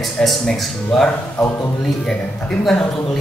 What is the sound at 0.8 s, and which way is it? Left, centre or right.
Speech, centre.